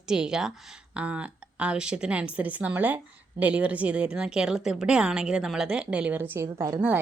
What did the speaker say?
ചെയ്യുക. ആവശ്യത്തിനനുസരിച്ച് നമ്മൾ ഡെലിവറി ചെയ്ത് തരുന്ന, കേരളത്തിൽ എവിടെയാണെങ്കിലും നമ്മളത് ഡെലിവറി ചെയ്ത് തരുന്നതായിരിക്കും.